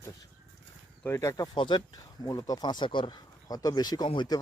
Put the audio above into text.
তো এটা একটা প্রজেক্ট, মূলত 5 একর হয়তো বেশি কম হইতে।